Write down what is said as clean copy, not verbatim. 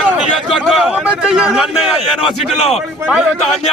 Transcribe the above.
నియోజకవర్గం నన్నయ్య యూనివర్సిటీలో ఇంత అన్యాయం.